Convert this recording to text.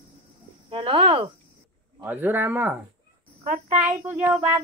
Hello. हजुर आमा। कता आइपुग्यौ बाबु?